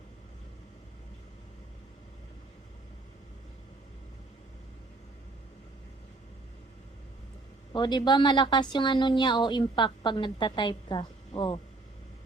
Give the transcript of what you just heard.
O, di ba malakas yung ano niya o impact pag nagta-type ka. O.